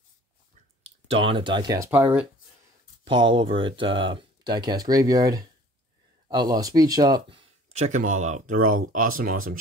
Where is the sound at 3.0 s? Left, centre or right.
Right.